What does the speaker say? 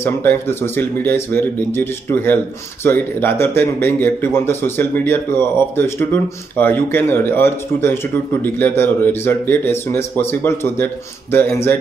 Sometimes the social media is very dangerous to health. So it rather than being active on the social media of the institute, you can urge to the institute to declare the result date as soon as possible, so that the anxiety.